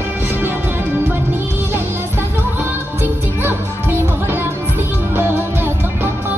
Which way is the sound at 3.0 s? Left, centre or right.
Right.